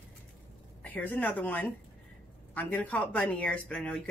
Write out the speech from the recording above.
Here's another one. I'm going to call it bunny ears, but I know you